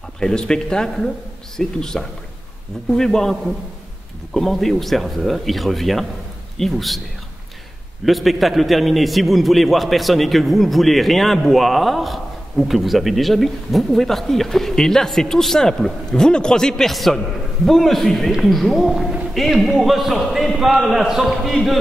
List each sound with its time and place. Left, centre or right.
0.2 s a man's voice: centre
8.0 s a man's voice: centre